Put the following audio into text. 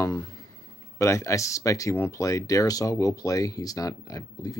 But I suspect he won't play. Darrisaw will play. He's not, I believe.